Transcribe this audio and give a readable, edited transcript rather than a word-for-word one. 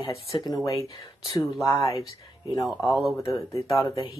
Has taken away two lives, you know, all over the thought of that he